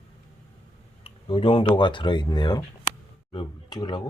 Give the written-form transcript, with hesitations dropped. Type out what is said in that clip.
요 정도가 들어있네요. 이걸 찍으려고?